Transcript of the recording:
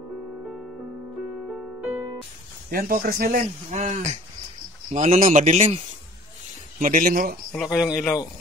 Yan po, Chris Milen. Maano na, madilim. Madilim po. Wala kayong ilaw.